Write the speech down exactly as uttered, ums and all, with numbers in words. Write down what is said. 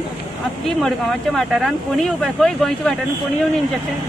आख्खी मडगांवाच्या वाठारान कोणी येवपाक, खंय गोंयच्या वाठारान कोणी येवन इंजेक्शन.